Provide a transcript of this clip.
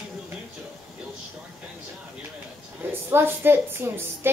This left stick seems